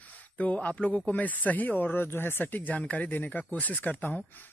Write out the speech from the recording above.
तो आप लोगों को मैं सही और जो है सटीक जानकारी देने का कोशिश करता हूँ।